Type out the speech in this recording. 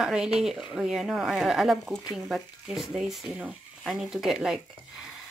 Really, I love cooking, but these days, I need to get like